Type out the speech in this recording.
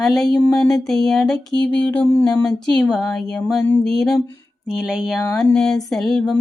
அலையும் மனத்தை அடக்கிவிடும் நமச்சிவாய மந்திரம். நிலையான செல்வம்.